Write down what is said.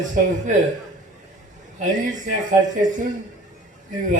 संपलं आणि त्या खात्यातून मी.